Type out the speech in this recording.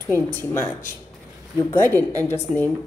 20 March. Your guardian angel's name